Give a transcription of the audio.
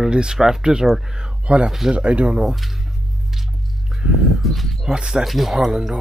They scrapped it or what happened to it, I don't know. What's that New Holland?